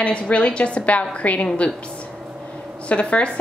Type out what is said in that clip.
And it's really just about creating loops. So the first